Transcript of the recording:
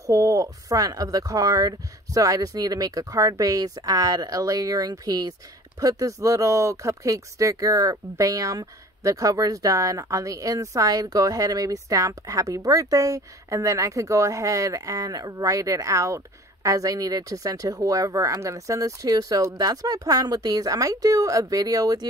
Whole front of the card. So I just need to make a card base, add a layering piece, put this little cupcake sticker, bam, the cover is done. On the inside, go ahead and maybe stamp happy birthday, and then I could go ahead and write it out as I needed to send to whoever I'm going to send this to. So that's my plan with these. I might do a video with you.